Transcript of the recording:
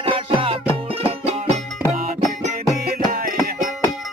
আশা পূর্ণ করো, হাতকে মিলায়ে হাত।